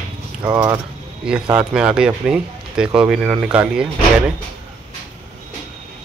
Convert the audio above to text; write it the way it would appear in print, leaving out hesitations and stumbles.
और ये साथ में आ गई अपनी, देखो अभी इन्होंने निकाली है भैया ने।